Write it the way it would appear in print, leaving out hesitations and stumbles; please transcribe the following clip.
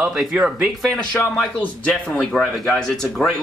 If you're a big fan of Shawn Michaels, definitely grab it, guys. It's a great